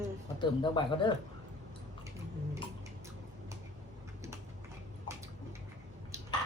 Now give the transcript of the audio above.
ขอเติมจักบาทก่อนเด้อ